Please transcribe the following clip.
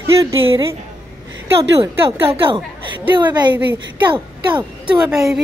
You did it. Go do it. Go, go, go. Do it, baby. Go, go. Do it, baby.